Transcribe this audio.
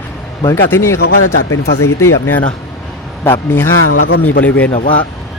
เหมือนกับที่นี่เขาก็จะจัดเป็น facility แบบเนี้ยเนาะ แบบมีห้างแล้วก็มีบริเวณแบบว่า